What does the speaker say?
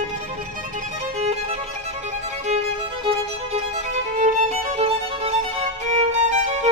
(no speech)